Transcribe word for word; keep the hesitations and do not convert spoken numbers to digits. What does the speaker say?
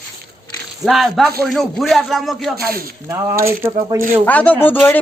લાલભા કોઈનું ઉભું રે આટલામાં કયો ખાલી. ના, આ એક તો કપાઈ ગયું. આ તો હું દોડી.